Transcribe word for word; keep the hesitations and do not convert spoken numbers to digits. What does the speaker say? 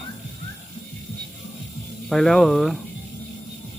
ไปแล้วเหรอ